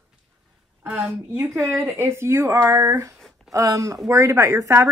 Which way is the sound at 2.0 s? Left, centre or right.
Right.